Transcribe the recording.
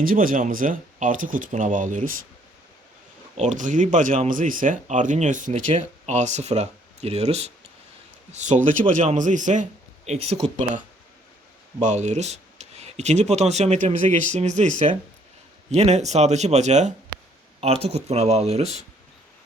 İkinci bacağımızı artı kutbuna bağlıyoruz. Ortadaki bacağımızı ise Arduino üstündeki A0'a giriyoruz. Soldaki bacağımızı ise eksi kutbuna bağlıyoruz. İkinci potansiyometremize geçtiğimizde ise yine sağdaki bacağı artı kutbuna bağlıyoruz.